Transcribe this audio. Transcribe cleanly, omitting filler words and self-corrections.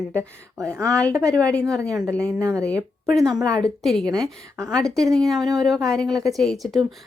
വേണ്ടിയിട്ട്. ആളുടെ പരിപാടി എന്ന് പറഞ്ഞാൽ ഉണ്ടല്ലോ, എന്നാണെന്നറിയാം, എപ്പോഴും നമ്മൾ അടുത്തിരിക്കണേ. അടുത്തിരുന്നിങ്ങനെ അവൻ ഓരോ കാര്യങ്ങളൊക്കെ ചെയ്യിച്ചിട്ടും.